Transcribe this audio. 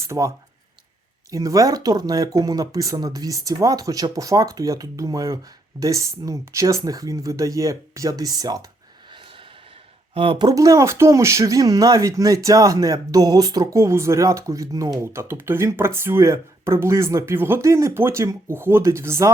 Інвертор, на якому написано 200 Вт, хоча по факту, я тут думаю, десь, ну, чесних він видає 50. Проблема в тому, що він навіть не тягне довгострокову зарядку від ноута. Тобто він працює приблизно півгодини, потім уходить в